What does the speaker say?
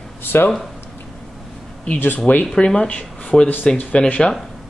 So you just wait pretty much for this thing to finish up.